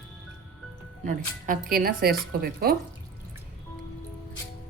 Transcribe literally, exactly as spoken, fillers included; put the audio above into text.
ನೋಡಿ, ಅಕ್ಕಿನ ಸೇರಿಸ್ಕೋಬೇಕು.